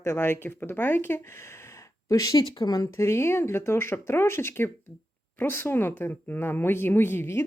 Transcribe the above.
Лайки, вподобайки. Пишіть коментарі для того, щоб трошечки просунути на мої відео.